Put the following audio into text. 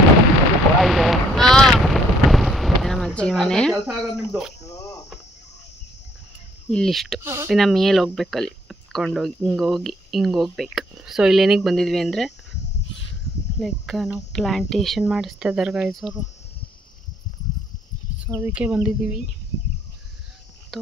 ಹಾಂ, ನಮ್ಮ ಅಜ್ಜಿ ಮನೆ ಇಲ್ಲಿಷ್ಟು. ಇನ್ನು ಮೇಲೆ ಹೋಗ್ಬೇಕಲ್ಲಿ, ಹತ್ಕೊಂಡೋಗಿ ಹಿಂಗೆ ಹೋಗಿ ಹಿಂಗೆ ಹೋಗ್ಬೇಕು. ಸೊ ಇಲ್ಲಿ ಏನಕ್ಕೆ ಬಂದಿದ್ವಿ ಅಂದರೆ, ಲೈಕ್ ನಾವು ಪ್ಲಾಂಟೇಶನ್ ಮಾಡಿಸ್ತಾ ಇದ್ದಾರೆ ಗೈಸ್ ಅವರು. ಸೊ ಅದಕ್ಕೆ ಬಂದಿದ್ದೀವಿ.